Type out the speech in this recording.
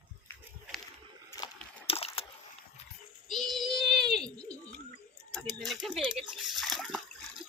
আগের দিন একটা পেয়ে গেছি।